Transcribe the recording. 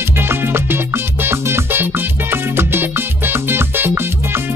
(no speech)